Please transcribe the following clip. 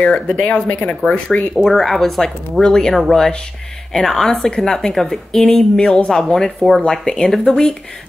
The day I was making a grocery order, I was like really in a rush, and I honestly could not think of any meals I wanted for like the end of the week.